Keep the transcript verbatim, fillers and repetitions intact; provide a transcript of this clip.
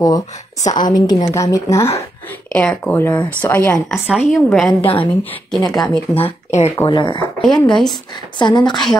Ko sa aming ginagamit na air cooler. So ayan, Asahi yung brand ng aming ginagamit na air cooler. Ayan guys, sana nakahelp.